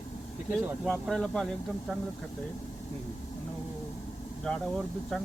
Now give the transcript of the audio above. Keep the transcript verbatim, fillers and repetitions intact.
ते ते कसे वाटले? वापरायला पाहिजे, एकदम चांगलं खत आहे. हम्म. आणि झाडावर बी चांगलं.